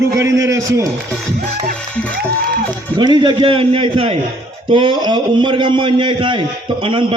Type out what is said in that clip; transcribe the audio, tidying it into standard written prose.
કરીને રહેશું. ઘણી જગ્યાએ અન્યાય થાય તો ઉમરગામમાં અન્યાય થાય તો અનંતભાઈ.